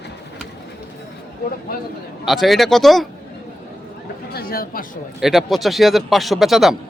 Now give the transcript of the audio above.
আচ্ছা, এটা কত? 85,500 ভাই। এটা 85,500 বেচা দাম।